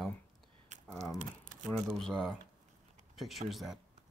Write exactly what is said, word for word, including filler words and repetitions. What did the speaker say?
Um, one of those uh, pictures that.